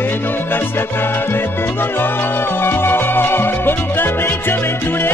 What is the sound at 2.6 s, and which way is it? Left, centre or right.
Music, left.